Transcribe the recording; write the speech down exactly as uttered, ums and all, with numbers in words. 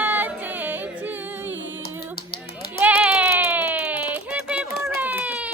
Birthday to you. Yay! Hip hip hooray!